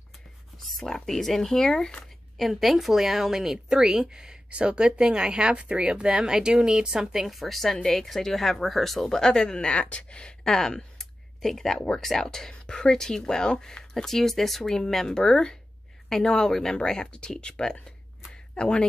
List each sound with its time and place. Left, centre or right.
0.7 s speech: centre
2.3 s a woman's voice: centre
7.2 s speech: centre
9.2 s speech: centre
10.4 s speech: centre
18.3 s a sound: left